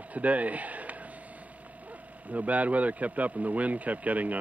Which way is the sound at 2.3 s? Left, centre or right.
Right.